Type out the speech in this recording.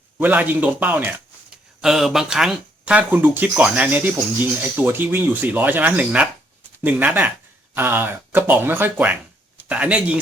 เวลายิงโดนเป้าเนี่ย บางครั้งถ้าคุณดูคลิปก่อนหน้านี้ที่ผมยิงไอตัวที่วิ่งอยู่ 400 ใช่ไหมหนึ่งนัดหนึ่งนัดอ่ะ กระป๋องไม่ค่อยแกว่ง แต่อันเนี้ยยิง